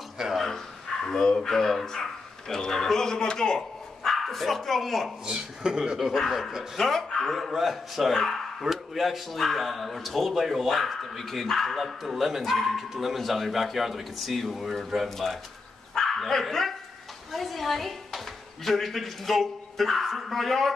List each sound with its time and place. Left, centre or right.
0.2 s speech: centre
1.0 s speech: centre
4.1 s speech: centre
5.2 s speech: centre
5.9 s speech: centre
7.3 s speech: centre